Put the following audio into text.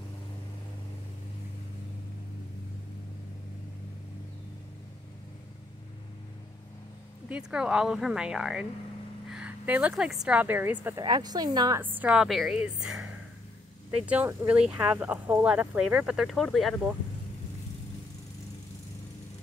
These grow all over my yard. They look like strawberries, but they're actually not strawberries. They don't really have a whole lot of flavor, but they're totally edible.